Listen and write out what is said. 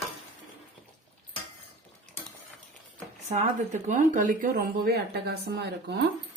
சாதத்துக்கும் களிக்கும் ரொம்பவே அட்டகாசமா இருக்கும்.